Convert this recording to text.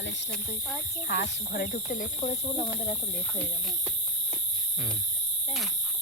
এসলাম তুই হাঁস ঘরে ঢুকতে লেট করেছে বলে আমাদের এত লেট হয়ে গেল। হ্যাঁ।